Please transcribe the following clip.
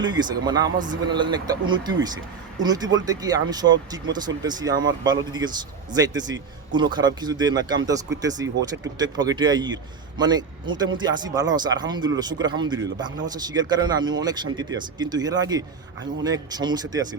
হয়ে গেছে, মানে আমার জীবনে লাগে একটা উন্নতি হয়েছে। উন্নতি বলতে কি, আমি সব ঠিক মতো চলতেছি, আমার ভালো দিকে যাইতেছি, কোনো খারাপ কিছু দিয়ে না, কাম টাজ করতেছি, হচ্ছে টুকটাক পকেটে আইর, মানে মোটামুটি আসি, ভালো আছে, আলহামদুলিল্লাহ, শুক্র আলহামদুলিল্লাহ। বাংলা ভাষা শিখার কারণে আমি অনেক শান্তিতে আছি, কিন্তু এর আগে আমি অনেক সমস্যাতে আছি।